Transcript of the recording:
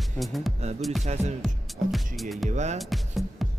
183 ot kuchiga ega va.